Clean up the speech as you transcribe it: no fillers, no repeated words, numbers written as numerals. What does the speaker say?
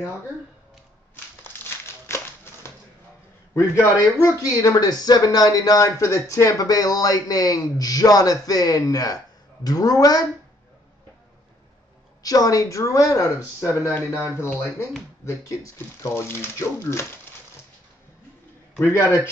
Jagr. We've got a rookie number to 799 for the Tampa Bay Lightning, Jonathan Drouin. Johnny Drouin out of 799 for the Lightning. The kids could call you Joe Drew. We've got a